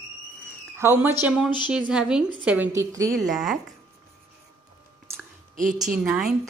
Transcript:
How much amount she is having? 73 lakh 89.